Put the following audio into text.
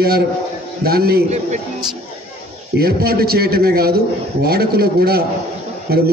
గారు దాన్ని ఏర్పాటు చేయటమే కాదు, వాడుకలో కూడా మరి.